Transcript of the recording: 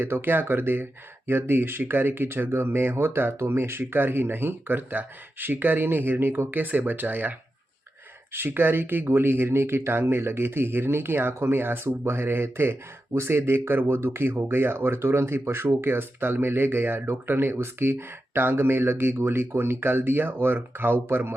तो क्या कर दे? यदि शिकारी की जगह मैं होता तो मैं शिकार ही नहीं करता। शिकारी ने हिरनी को कैसे बचाया? शिकारी की गोली हिरनी की टांग में लगी थी। हिरनी की आंखों में आंसू बह रहे थे। उसे देखकर वो दुखी हो गया और तुरंत ही पशुओं के अस्पताल में ले गया। डॉक्टर ने उसकी टांग में लगी गोली को निकाल दिया और घाव पर।